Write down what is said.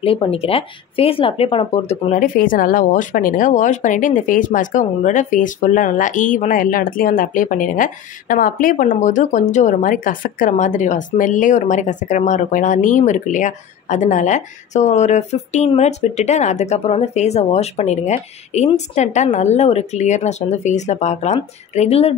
Apply பண்ணிக்கிறேன். ஃபேஸில் apply பண்ண போகிறதுக்கு முன்னாடி ஃபேஸை நல்லா வாஷ் பண்ணிடுங்க. வாஷ் பண்ணிவிட்டு இந்த ஃபேஸ் மாஸ்க்கை உங்களோட ஃபேஸ் ஃபுல்லாக நல்லா ஈவனாக எல்லா இடத்துலையும் வந்து அப்ளை பண்ணிடுங்க. நம்ம அப்ளை பண்ணும்போது கொஞ்சம் ஒரு மாதிரி கசக்கிற மாதிரி, ஸ்மெல்லே ஒரு மாதிரி கசக்கிற மாதிரி இருக்கும். ஏன்னா நீம் இருக்கு இல்லையா, அதனால. ஸோ ஒரு 15 மினிட்ஸ் விட்டுட்டு அதுக்கப்புறம் வந்து ஃபேஸை வாஷ் பண்ணிடுங்க. இன்ஸ்டண்ட்டாக நல்ல ஒரு கிளியர்னஸ் வந்து ஃபேஸில் பார்க்கலாம். ரெகுலர்.